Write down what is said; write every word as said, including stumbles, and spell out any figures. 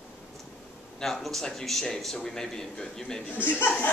Now, it looks like you shaved, so we may be in good. You may be good.